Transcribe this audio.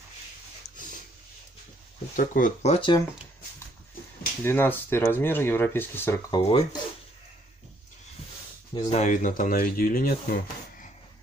Вот такое вот платье. 12 размер, европейский 40. Не знаю, видно там на видео или нет, но.